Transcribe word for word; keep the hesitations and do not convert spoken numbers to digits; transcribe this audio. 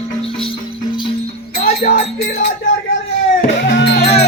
Rajathi ராஜார்களே.